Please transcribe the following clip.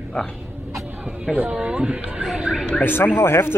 Ah, hello. I somehow have the